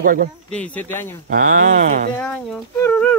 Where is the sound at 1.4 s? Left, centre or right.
Right.